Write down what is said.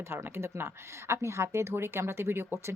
ধারণা। কিন্তু না, আপনি হাতে ধরে ক্যামেরাতে ভিডিও করছেন।